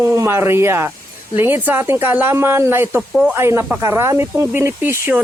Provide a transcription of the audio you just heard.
Maria. Lingid sa ating kaalaman na ito po ay napakarami pong benepisyo.